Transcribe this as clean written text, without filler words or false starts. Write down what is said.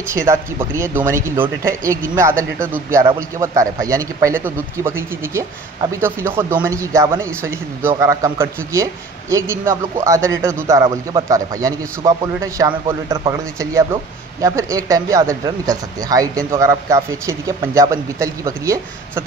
6 दांत की बकरी है, 2 महीने की लोडेड है, एक दिन में आधा लीटर दूध भी आ रहा बोल के बता रहे भाई। यानी कि पहले तो दूध की बकरी थी देखिए, अभी तो फिलहाल 2 महीने की गाभन है, इस वजह से दूध वगैरह कम कर चुकी है। एक दिन में आप लोग को आधा लीटर दूध आ रहा बोल के बता रहे भाई। यानी कि सुबह 0.75 लीटर, शाम में 0.75 लीटर पकड़ के चलिए आप लोग, या फिर एक टाइम भी आधा लीटर निकल सकते हैं। हाइट लेंथ वगैरह काफ़ी अच्छी है देखिए। पंजाबन बीतल की बकरी है,